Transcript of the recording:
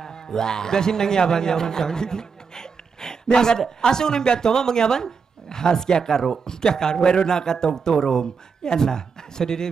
Wah. Biya' sin nangiyaban niya, man. Asu nang biya' tu, ma, mangiyaban? Has kiyakaru. Kiyakaru. Wayruun na katugturum. Yan na. So, di'